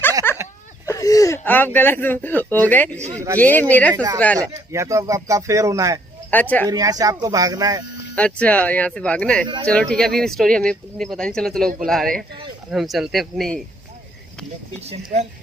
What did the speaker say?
आप गलत हो गए, ये मेरा ससुराल है। या तो अब आपका फेर होना है। अच्छा, फिर यहाँ से आपको भागना है। अच्छा, यहाँ से भागना है। चलो ठीक है, अभी स्टोरी हमें नहीं पता नहीं। चलो तो लोग बुला रहे हैं, अब हम चलते हैं अपनी लोकेशन पर।